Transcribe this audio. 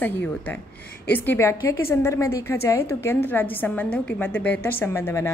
सही होता है। इसकी व्याख्या के संदर्भ में देखा जाए तो केंद्र राज्य संबंधों के मध्य बेहतर संबंध।